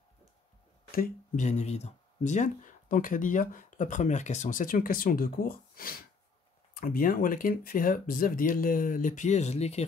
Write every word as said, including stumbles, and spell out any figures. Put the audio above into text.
T bien évidemment. مزيان. Donc هذه هي la première question. C'est une question de cours bien, ولكن فيها بزاف ديال les pièges اللي.